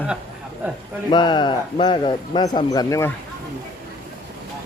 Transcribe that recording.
มาก็มาซ้ำกันใช่ไหม